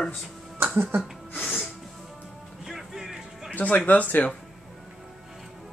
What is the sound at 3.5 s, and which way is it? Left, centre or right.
Speech, left.